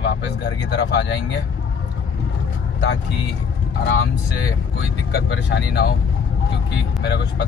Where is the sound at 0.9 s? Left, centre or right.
Left.